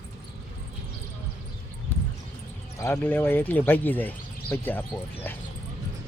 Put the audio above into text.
ભાગ લેવા એકલી ભાગી જાય, 50 આપો એટલે.